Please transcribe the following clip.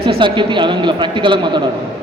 Success ಆಕೈತಿ, ಆಗಂಗಿಲ್ಲ. Practical ಆಗಿ ಮಾತಾಡೋದು.